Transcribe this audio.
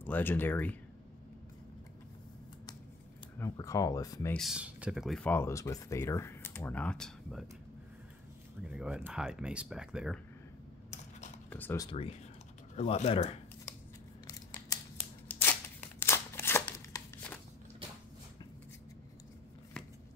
Legendary. I don't recall if Mace typically follows with Vader or not, but we're going to go ahead and hide Mace back there because those three are a lot better.